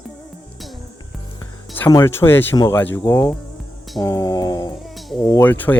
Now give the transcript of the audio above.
3월 초에 심어가지고 5월 초에.